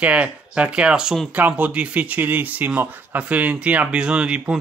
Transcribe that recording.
Perché era su un campo difficilissimo. La Fiorentina ha bisogno di punti.